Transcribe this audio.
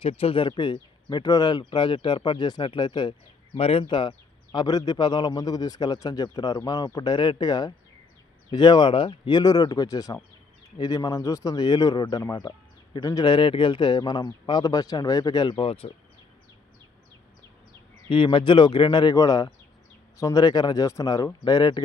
చర్చలు జరిపి metro rail project ఏర్పాటు చేసినట్లయితే మరింత అభివృద్ధి పదంలో ముందుకు తీసుకెళ్ళొచ్చని చెప్తున్నారు. మనం ఇప్పుడు డైరెక్ట్గా విజయవాడ ఏలూరు రోడ్డుకు వచ్చేసాం. ఇది మనం చూస్తుంది ఏలూరు రోడ్డు అనమాట. ఇటు నుంచి డైరెక్ట్గా వెళ్తే మనం పాత బస్ స్టాండ్ వైపుకి వెళ్ళిపోవచ్చు. ఈ మధ్యలో గ్రీనరీ కూడా సుందరీకరణ చేస్తున్నారు. డైరెక్ట్గా.